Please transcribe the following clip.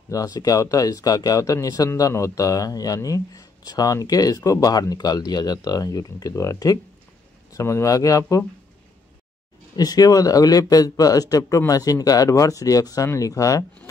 जहाँ से क्या होता है, इसका क्या होता है, निस्यंदन होता है, यानी छान के इसको बाहर निकाल दिया जाता है यूरिन के द्वारा। ठीक, समझ में आ गया आपको। इसके बाद अगले पेज पर स्ट्रेप्टोमाइसिन का एडवर्स रिएक्शन लिखा है।